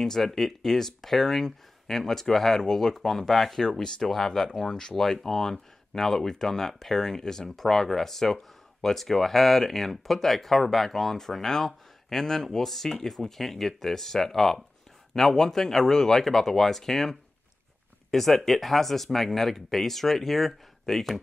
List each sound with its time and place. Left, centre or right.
0.0 s speech: centre
3.6 s speech: centre